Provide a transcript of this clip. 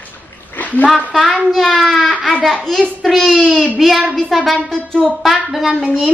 Makanya ada istri biar bisa bantu cupak dengan menyimpan.